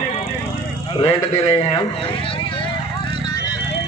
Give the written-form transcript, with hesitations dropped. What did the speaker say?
Red दे रहे हैं हम।